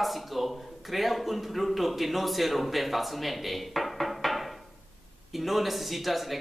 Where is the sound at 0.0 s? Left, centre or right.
Centre.